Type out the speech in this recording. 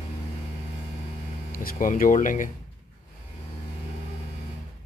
इसको हम जोड़ लेंगे।